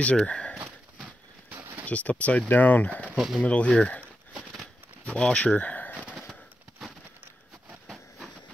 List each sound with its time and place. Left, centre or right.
0.0 s speech: left
1.9 s speech: left
3.1 s speech: centre
3.4 s speech: left
5.0 s speech: centre
7.8 s train: centre